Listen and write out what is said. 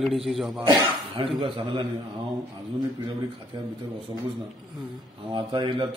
PWDची job. हांवें तुका सांगलां न्ही, हांव आजुनूय PWD खात्या भितर वचोंकूच ना. हांव आतां येयल्यार.